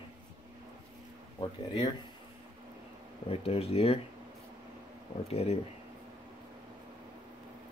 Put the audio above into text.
Work that ear. Right there's the ear. Work that ear.